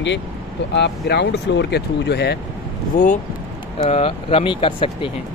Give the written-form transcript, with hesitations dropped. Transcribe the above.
तो आप ground floor के थ्रू जो है वो रमी कर सकते हैं।